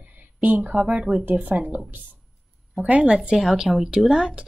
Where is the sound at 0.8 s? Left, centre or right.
Centre.